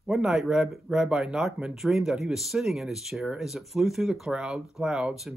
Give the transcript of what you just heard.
One night, Rabbi Nachman dreamed that he was sitting in his chair as it flew through the clouds and